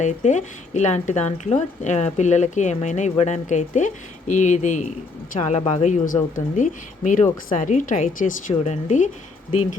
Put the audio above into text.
అయితే ఇలాంటి దాంట్లో పిల్లలకి ఏమైనా ఇవ్వడానికైతే ఇది చాలా బాగా యూజ్ అవుతుంది. మీరు ఒకసారి ట్రై చేసి చూడండి. దీంట్లో.